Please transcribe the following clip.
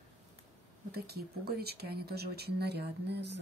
Вот такие пуговички, они тоже очень нарядные, с